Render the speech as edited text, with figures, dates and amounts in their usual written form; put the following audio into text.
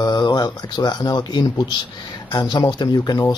well, actually analog inputs, and some of them you can also